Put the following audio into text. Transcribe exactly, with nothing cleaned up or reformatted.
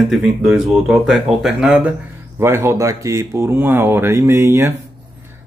cento e vinte e dois volts alternada, vai rodar aqui por uma hora e meia.